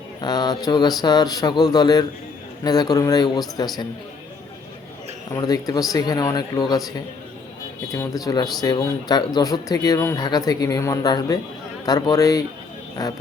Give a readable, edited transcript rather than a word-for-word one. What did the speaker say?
চৌগাছার সকল দলের নেতাকর্মীরাই উপস্থিত আছেন। আমরা দেখতে পাচ্ছি এখানে অনেক লোক আছে, ইতিমধ্যে চলে আসছে এবং যশোর থেকে এবং ঢাকা থেকে মেহমানরা আসবে। তারপরেই।